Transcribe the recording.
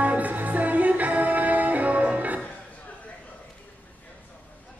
Saying, ayo.